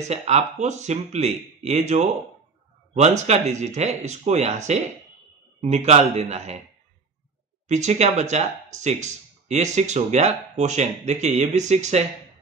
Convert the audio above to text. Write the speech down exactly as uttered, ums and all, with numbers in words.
से आपको सिंपली ये जो वंस का डिजिट है इसको यहां से निकाल देना है। पीछे क्या बचा, सिक्स, ये सिक्स हो गया क्वोशेंट। देखिए ये भी सिक्स है।